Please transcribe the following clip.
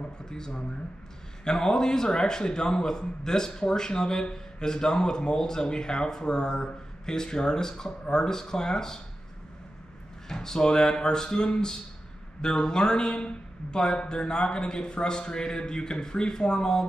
Put these on there. And all these are actually done with, this portion of it is done with molds that we have for our pastry artist class, so that our students, they're learning, but they're not going to get frustrated. You can freeform all